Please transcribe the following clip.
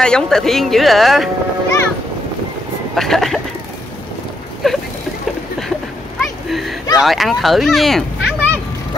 Giống Tề Thiên dữ hả? Rồi ăn thử nha.